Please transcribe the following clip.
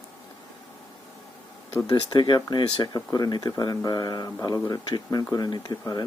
তো দেশ থেকে আপনি চেক আপ করে নিতে পারেন বা ভালো করে ট্রিটমেন্ট করে নিতে পারেন।